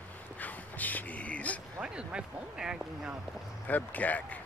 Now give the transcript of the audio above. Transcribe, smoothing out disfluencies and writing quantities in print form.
Jeez. Why is my phone acting up? PEBKAC.